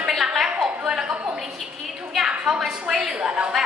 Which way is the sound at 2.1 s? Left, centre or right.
Centre.